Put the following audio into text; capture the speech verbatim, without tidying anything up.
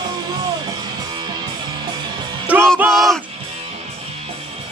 Drop out!